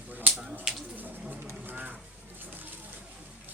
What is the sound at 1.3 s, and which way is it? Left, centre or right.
Vehicle, right.